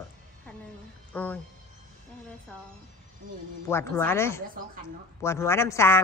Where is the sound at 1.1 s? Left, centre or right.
Centre.